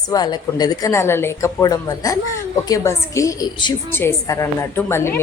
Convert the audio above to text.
వాళ్ళకు ఉండేది. కానీ అలా లేకపోవడం వల్ల ఒకే బస్కి షిఫ్ట్ చేశారు అన్నట్టు మళ్ళీ.